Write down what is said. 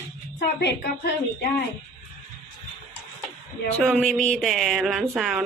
ชอบเผ็ดก็เพิ่มอีกได้ เดี๋ยว ช่วงนี้มีแต่หลานสาว